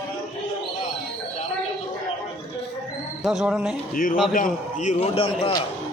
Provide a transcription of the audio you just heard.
Sir చూడండి. ఈ road అంతా.